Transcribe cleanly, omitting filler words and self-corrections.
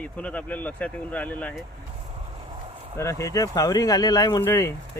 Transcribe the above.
इथूनच आपल्याला लक्षात येऊन राहिलेलं आहे. तर हे जे फ्लावरिंग आलेलं आहे मंडळी, तर.